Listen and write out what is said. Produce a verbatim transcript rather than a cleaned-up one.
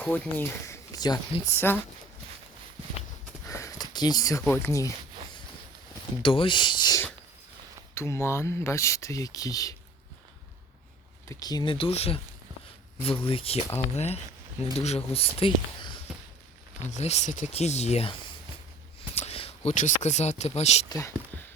Сьогодні п'ятниця. Такий сьогодні дощ, туман, бачите, який. Такий не дуже великий, але не дуже густий, але все-таки є. Хочу сказати, бачите,